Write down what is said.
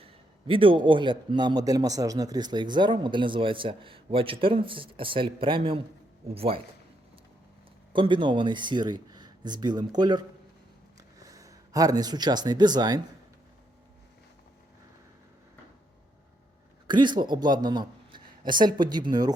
Відеоогляд на модель масажного крісла X-Zero. Модель називається Y14 SL Premium White. Комбінований сірий з білим кольор. Гарний сучасний дизайн. Крісло обладнано SL-подібною.